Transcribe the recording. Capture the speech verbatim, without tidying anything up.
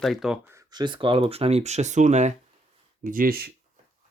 Tutaj to wszystko, albo przynajmniej przesunę gdzieś.